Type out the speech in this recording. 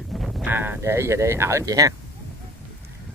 Để về đây ở anh chị ha.